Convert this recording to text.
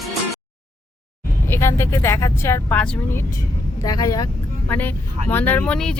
এখান থেকে দেখাচ্ছে আর 5 মিনিট, দেখা যাক। মানে মন্দারমণি।